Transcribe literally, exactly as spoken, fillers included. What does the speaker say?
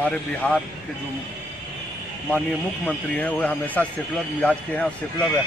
हमारे बिहार के जो माननीय मुख्यमंत्री हैं वो हमेशा सेकुलर मिजाज के हैं और सेकुलर।